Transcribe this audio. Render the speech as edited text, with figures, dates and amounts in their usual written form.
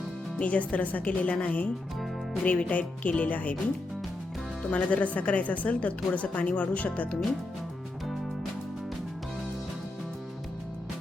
मी जास्त रस्सा केलेला नाही, ग्रेव्ही टाईप केलेला आहे मी. तुम्हाला जर रस्सा करायचा असेल तर थोडंसं पाणी वाढवू शकता तुम्ही.